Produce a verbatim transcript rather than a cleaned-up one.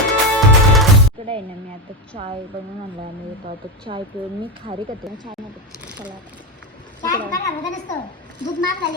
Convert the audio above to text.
इकडे आहे ना, मी आता चाय बनवून आणला. मी आता आता चाय पिऊन मी खारी करते. चाय नाही पित. चला आता. चाय दुकान घालवता नसतं, दूध महाग झाले.